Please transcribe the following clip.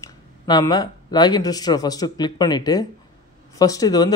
நாம் login ரிஜிஸ்டரை first click பண்ணிவிட்டு first இது வந்து